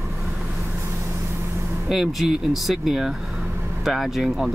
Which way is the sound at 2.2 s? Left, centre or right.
Centre.